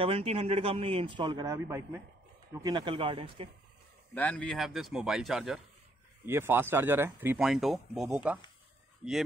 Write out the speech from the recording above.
1700 का हमने ये इंस्टॉल करा है अभी बाइक में, जो कि नकल गार्ड है इसके। Then we have this mobile charger, ये फास्ट चार्जर है 3.0 बोबो का। ये।